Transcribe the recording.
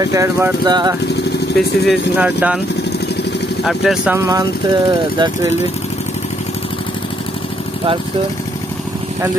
But the pieces is not done. After some month that will be work soon. And